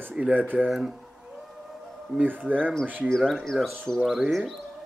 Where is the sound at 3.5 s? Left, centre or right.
Centre.